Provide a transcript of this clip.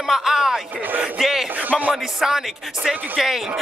My eye, yeah, my money Sonic, Sega game.